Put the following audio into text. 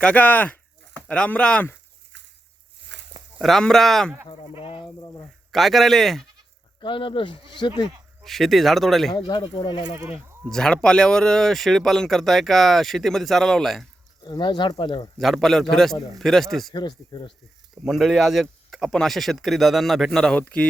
काका, राम राम, राम राम. राम राम, राम राम. काय करायले? काय नाही, आपलं शेती. शेती, झाड तोडायले? हा, झाड तोडायला लाकडं. झाडपाल्यावर शेळीपालन करताय का शेतीमध्ये चारा लावलाय? नाही, झाड पाल्यावर. झाडपाल्यावर. पाल्यावर. फिरस्तीस. फिरस्ती, फिरस्ती. मंडळी, आज एक आपण अशा शेतकरी दादांना भेटणार आहोत की.